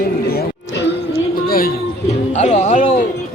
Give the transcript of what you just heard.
હાલો હાલો.